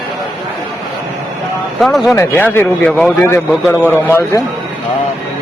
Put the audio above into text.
386 રૂપિયા ભાવ થયો છે. બગડવાળો માલ છે.